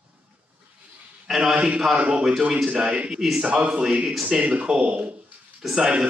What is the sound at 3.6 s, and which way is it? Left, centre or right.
Speech, right.